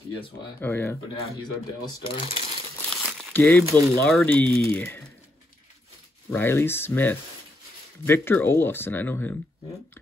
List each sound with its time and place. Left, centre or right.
0.6 s speech: centre
1.9 s speech: left
2.9 s crumpling: centre
3.6 s speech: centre
4.0 s speech: centre
6.3 s speech: centre